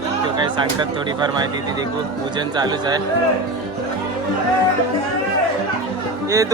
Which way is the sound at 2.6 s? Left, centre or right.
Centre.